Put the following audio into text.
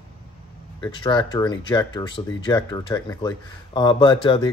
Extractor and ejector, so the ejector technically. But the